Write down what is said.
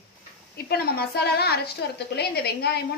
இப்போ நம்ம மசாலாலாம் அரைச்சிட்டு வரதுக்குள்ளே இந்த வெங்காயமும்